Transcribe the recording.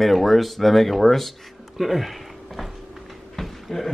Made it worse? Did that make it worse? Yeah.